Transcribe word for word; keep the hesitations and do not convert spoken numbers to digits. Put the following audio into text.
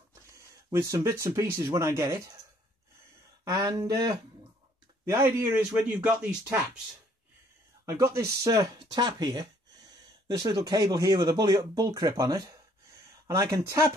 with some bits and pieces when I get it. And uh, the idea is when you've got these taps, I've got this uh, tap here, this little cable here with a bull, bull clip on it, and I can tap